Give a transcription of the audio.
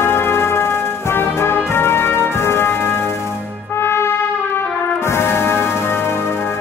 (no speech)